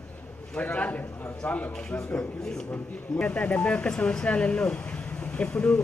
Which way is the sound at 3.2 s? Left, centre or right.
Left.